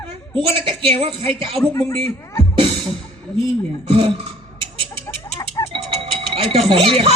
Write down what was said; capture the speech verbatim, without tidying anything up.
กูก็เลยจะเกี่ยวว่าใครจะเอาพวกมึงดี เหี้ย เออไอ้เจ้าของเรียก